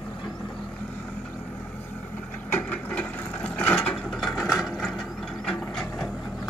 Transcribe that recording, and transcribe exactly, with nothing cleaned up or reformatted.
(no speech)